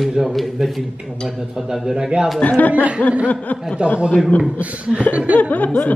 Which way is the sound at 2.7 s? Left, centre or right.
Right.